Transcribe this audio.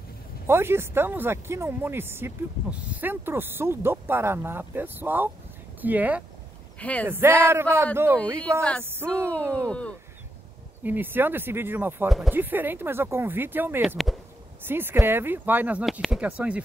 Hoje estamos aqui no município, no centro-sul do Paraná, pessoal, que é Reserva do Iguaçu. Iniciando esse vídeo de uma forma diferente, mas o convite é o mesmo. Se inscreve, vai nas notificações e